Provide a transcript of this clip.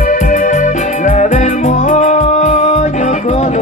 La del moño colorado.